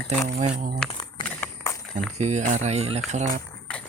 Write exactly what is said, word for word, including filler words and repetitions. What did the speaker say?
แต้วแวว นั่นคืออะไรล่ะครับ